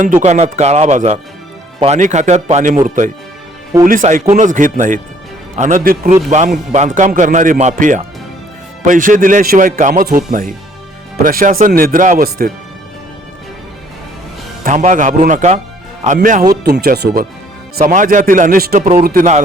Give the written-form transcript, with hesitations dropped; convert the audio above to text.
दुकानात काळा बाजार, पाणी खात्यात पाणी मुरतंय, पोलीस ऐकूनच घेत नाहीत. अनधिकृत बांधकाम करणारी माफिया, पैसे दिल्याशिवाय कामच होत नाही. प्रशासन निद्रा अवस्थेत. थांबा, घाबरू नका, आम्ही आहोत तुमच्यासोबत. समाजातील अनिष्ट प्रवृत्तींना.